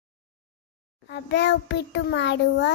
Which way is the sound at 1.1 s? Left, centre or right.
Left.